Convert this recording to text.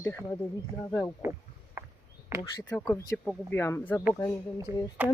Idę chyba do Lidla w Ełku, bo już się całkowicie pogubiłam. Za Boga nie wiem, gdzie jestem.